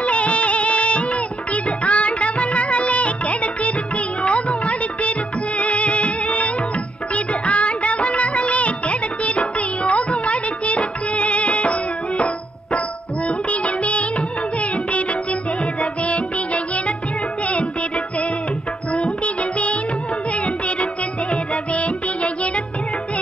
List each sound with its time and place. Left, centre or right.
0.0 s music of bollywood: left
13.5 s music: left